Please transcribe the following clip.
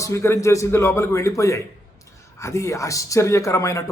స్వీకరించేసింది, లోపలికి వెళ్ళిపోయాయి. అది ఆశ్చర్యకరమైనటువంటి.